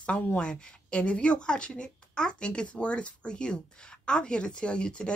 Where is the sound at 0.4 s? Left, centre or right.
Left.